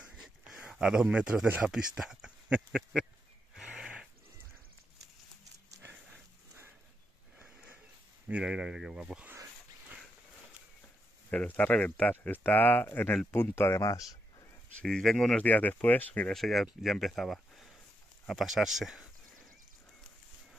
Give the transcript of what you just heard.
A 2 metros de la pista. Mira, mira, mira qué guapo. Pero está a reventar. Está en el punto además. Si vengo unos días después, mira, ese ya empezaba a pasarse.